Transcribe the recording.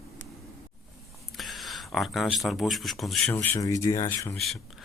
Arkadaşlar, boş boş konuşuyormuşum, videoyu açmamışım.